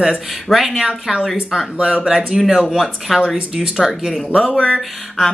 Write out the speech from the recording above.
Because right now calories aren't low, but I do know once calories do start getting lower,